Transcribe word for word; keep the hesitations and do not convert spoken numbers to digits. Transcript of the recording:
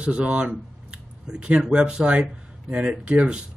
Is on the Kent website, and it gives.